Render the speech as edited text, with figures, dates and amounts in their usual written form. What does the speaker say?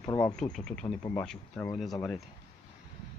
Порвав тут, то тут вони побачив. Треба буде заварити.